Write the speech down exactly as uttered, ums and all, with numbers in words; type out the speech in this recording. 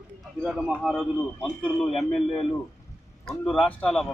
అతిరథ మహారథులు, మంత్రులు, ఎమ్మెల్యేలు, రెండు రాష్ట్రాల.